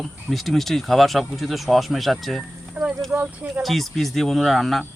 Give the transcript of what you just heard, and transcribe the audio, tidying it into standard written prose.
মিষ্টি মিষ্টি খাবার সব কিছুতে সস মেশাচ্ছে, চিজ পিস দিয়ে বন্ধুরা রান্না।